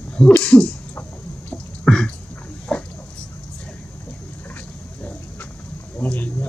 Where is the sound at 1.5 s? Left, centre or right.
Centre.